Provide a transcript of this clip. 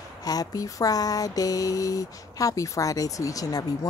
Happy Friday. Happy Friday to each and every one.